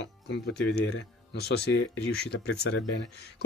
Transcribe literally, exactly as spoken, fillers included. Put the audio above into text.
Come potete vedere, non so se riuscite a apprezzare bene.